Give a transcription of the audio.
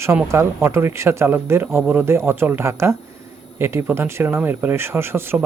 সমকাল, autorickshaw চালকদের অবরোধে অচল ঢাকা, এটি প্রধান শিরোনাম। এরপরে সশস্ত্র।